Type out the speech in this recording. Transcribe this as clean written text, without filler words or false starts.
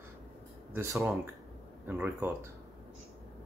This wrong in record.